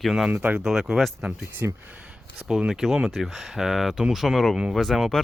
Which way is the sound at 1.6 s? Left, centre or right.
Right.